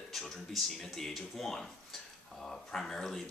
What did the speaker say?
Children be seen at the age of 1. Primarily,